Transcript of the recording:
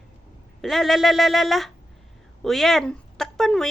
La la la la la la. O yan, takpan mo.